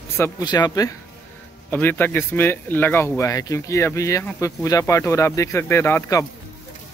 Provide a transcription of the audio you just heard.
सब कुछ यहाँ पे अभी तक इसमें लगा हुआ है, क्योंकि अभी यहाँ पे पूजा पाठ हो रहा है। आप देख सकते हैं रात का।